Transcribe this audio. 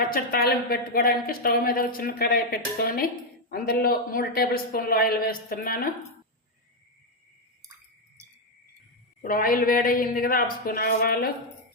పచ్చడి తాలింపు పెట్టుకోవడానికి స్టవ్ మీద ఒక చిన్న కడాయి పెట్టుకొని అందులో 3 టేబుల్ స్పూన్లు ఆయిల్ వేస్తున్నాను. ఇప్పుడు ఆయిల్ వేడయ్యింది కదా, హాఫ్ స్పూన్ ఆవాలు,